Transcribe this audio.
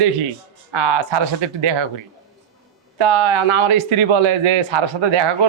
দেখি স্যারের সাথে একটু দেখা করি। তা আমার স্ত্রী বলে যে স্যারের সাথে দেখা।